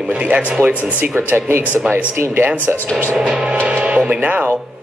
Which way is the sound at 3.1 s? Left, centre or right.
Centre.